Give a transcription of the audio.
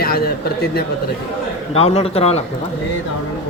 आज प्रतिज्ञापत्राची. डाउनलोड करावा लागतो का? हे डाउनलोड.